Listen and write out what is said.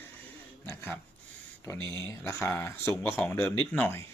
นะครับ ตัวนี้ราคาสูงกว่าของเดิมนิดหน่อย